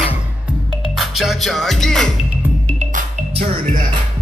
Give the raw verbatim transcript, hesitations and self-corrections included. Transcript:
Cha-cha again. Turn it out.